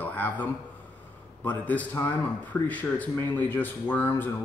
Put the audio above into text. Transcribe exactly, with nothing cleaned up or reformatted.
They'll have them. But at this time, I'm pretty sure it's mainly just worms and